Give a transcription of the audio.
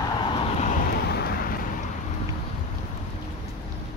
(no speech)